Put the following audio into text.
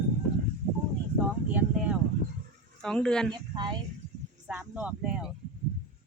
พรุ่งนี้2 เดือนแล้ว 2 เดือน เก็บขายสามรอบแล้ว